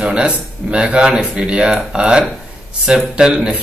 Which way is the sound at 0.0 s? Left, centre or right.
Centre.